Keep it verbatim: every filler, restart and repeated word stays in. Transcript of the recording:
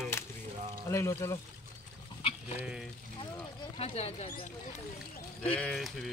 લઈ લો, ચલો. જય શ્રી રામ. જય શ્રી.